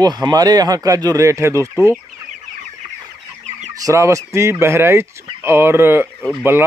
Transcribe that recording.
वो हमारे यहाँ का जो रेट है दोस्तों, श्रावस्ती, बहराइच और।